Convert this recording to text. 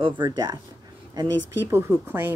Over death. And these people who claim